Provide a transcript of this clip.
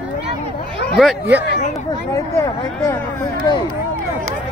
Right, yep. Right there, right there. First base.